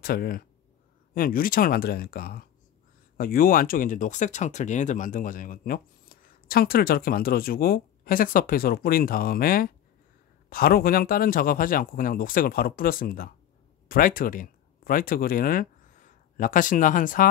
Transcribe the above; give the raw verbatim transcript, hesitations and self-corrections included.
틀. 왜냐면 유리창을 만들어야 하니까. 그러니까 요 안쪽에 이제 녹색 창틀 얘네들 만든 과정이거든요. 창틀을 저렇게 만들어주고 회색 서페이서로 뿌린 다음에 바로 그냥 다른 작업하지 않고 그냥 녹색을 바로 뿌렸습니다. Bright green. Bright green을 라카신나 한 사.